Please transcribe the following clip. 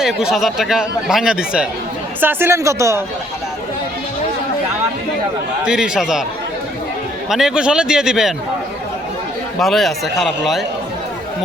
21,000 টাকা ভাঙা দিছে। চাচ্ছিলেন কত? 30,000, মানে 21 হলে দিয়ে দিবেন। ভালোই আছে, খারাপ লয়।